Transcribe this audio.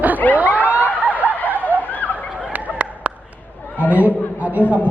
อันนี้คำ